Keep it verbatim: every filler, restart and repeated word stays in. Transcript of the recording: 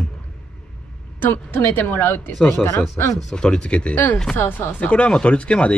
と止めてもらうって言ったらいいかな。そうそうそうそうそう、取り付けて。うん、そうそうそう。で、これはもう取り付けまで。